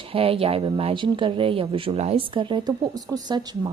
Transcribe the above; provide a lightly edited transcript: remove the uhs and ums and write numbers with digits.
है या इमेजिन कर रहे हैं या विजुलाइज कर रहे हैं तो वो उसको सच।